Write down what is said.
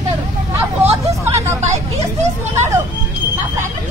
నా ఫోన్ తీసుకున్నాడు, నా బైక్ కీస్ తీసుకున్నాడు, నా ఫ్రెండ్.